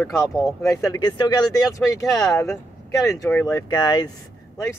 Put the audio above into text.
Couple. And I said, you still got to dance while you can. Got to enjoy life, guys. Life's